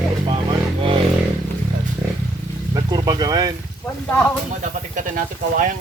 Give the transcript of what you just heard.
Kurba man. Nagkurba gaman. One down. Dapat ikatan natin kawayan.